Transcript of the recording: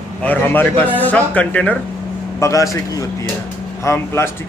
और हमारे पास सब कंटेनर बगासे की होती है, हम प्लास्टिक।